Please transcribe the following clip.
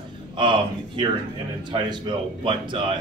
Here in Titusville. But